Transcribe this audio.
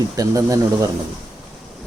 കിട്ടണ്ടെന്ന് എന്നോട് പറഞ്ഞത്.